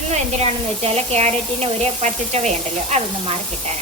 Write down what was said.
എന്തിനാണെന്ന് വെച്ചാൽ ക്യാരറ്റിന് ഒരു പച്ചച്ചുവയുണ്ടല്ലോ, അതൊന്ന് മാറി കിട്ടാനാണ്.